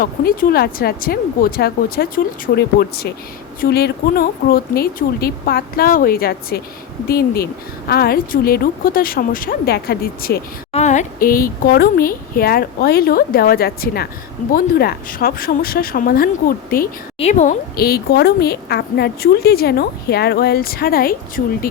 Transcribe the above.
যখনই চুল আঁচড়াচ্ছেন গোছা গোছা চুল ঝরে পড়ছে, চুলের কোনো গ্রোথ নেই, চুলটি পাতলা হয়ে যাচ্ছে দিন দিন, আর চুলের রুক্ষতার সমস্যা দেখা দিচ্ছে। আর এই গরমে হেয়ার অয়েলও দেওয়া যাচ্ছে না। বন্ধুরা, সব সমস্যার সমাধান করতেই এবং এই গরমে আপনার চুলটি যেন হেয়ার অয়েল ছাড়াই চুলটি।